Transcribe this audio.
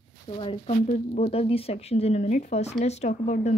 So I'll come to both of these sections in a minute. First, let's talk about the